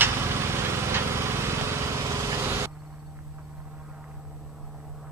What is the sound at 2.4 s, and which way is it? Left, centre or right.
Vehicle, right.